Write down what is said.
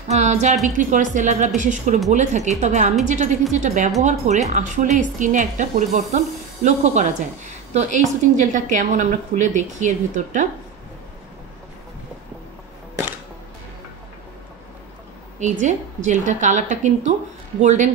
যারা বিক্রি করে সেলাররা বিশেষ করে বলে থাকে। তবে আমি যেটা দেখেছি, এটা ব্যবহার করে আসলে স্কিনে একটা পরিবর্তন লক্ষ্য করা যায়। তো এই সুথিং জেলটা কেমন আমরা খুলে দেখি এর ভেতরটা। এই যে জেলটা, কালারটা কিন্তু গোল্ডেন।